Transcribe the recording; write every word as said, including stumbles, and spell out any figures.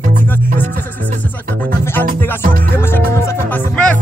Tirans. Et c'est c'est c'est c'est ça qui fait qu'on a fait allitération. Et moi, c'est ça fait passer.